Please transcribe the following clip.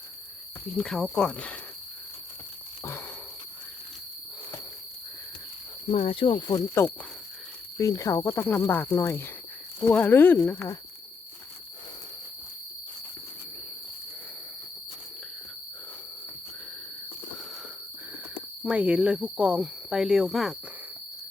ปีนเขาก่อน มาช่วงฝนตก ปีนเขาก็ต้องลำบากหน่อย กลัวลื่นนะคะ ไม่เห็นเลยผู้กองไปเร็วมาก